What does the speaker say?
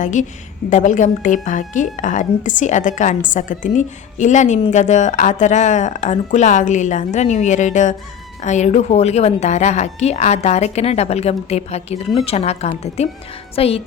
Double gum tape ಹಾಕಿ ಅಂಟಿಸಿ ಅದಕ್ಕೆ ಅಂಟ್ಸಾಕತ್ತೀನಿ. ಇಲ್ಲ ನಿಮ್ಗೆ ಅದು ಆ ಥರ ಅನುಕೂಲ ಆಗಲಿಲ್ಲ ಅಂದ್ರೆ ನೀವು ಎರಡು ಹೋಲ್ಗೆ ಒಂದು ದಾರ ಹಾಕಿ ಆ ದಾರಕ್ಕೆನ double gum tape ಹಾಕಿದ್ರೂ ಚೆನ್ನಾಗಿ ಕಾಣ್ತೈತಿ. ಸೊ ಈ.